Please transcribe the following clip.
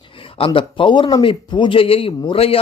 அந்த பௌர்ணமி பூஜையை முறையாக